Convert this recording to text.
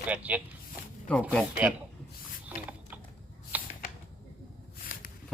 87 987